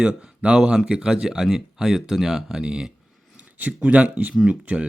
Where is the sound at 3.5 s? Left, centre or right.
Right.